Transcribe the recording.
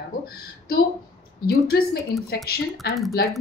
हो, तो यूट्रस में infection and blood.